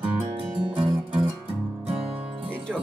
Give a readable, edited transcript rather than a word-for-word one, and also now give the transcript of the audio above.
It took